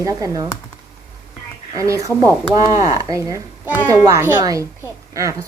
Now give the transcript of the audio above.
แล้วกันเนาะ อันนี้เขาบอกว่าอะไรนะอันนี้จะหวานหน่อย เผ็ด อ่ะผ